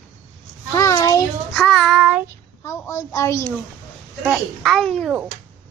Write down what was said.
Hi. Hi. How old are you? Where are you?